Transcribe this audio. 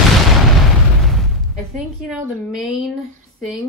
I think, you know, the main thing